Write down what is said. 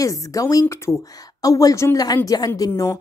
Is going to. أول جملة عندي عند ال no.